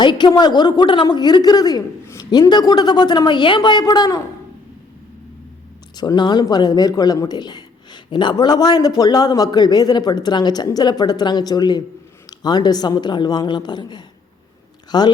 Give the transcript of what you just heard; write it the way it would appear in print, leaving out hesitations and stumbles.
ஐக்கியமாக ஒரு கூட்டம் நமக்கு இருக்கிறது. இந்த கூட்டத்தை பார்த்து நம்ம ஏன் பயப்படணும்? சொன்னாலும் பாருங்க, அதை மேற்கொள்ள முடியல. என்ன அவ்வளவா இந்த பொல்லாத மக்கள் வேதனைப்படுத்துகிறாங்க, சஞ்சலப்படுத்துகிறாங்க சொல்லி ஆண்டவர் சமூகத்தில் அழுவாங்களாம் பாருங்க.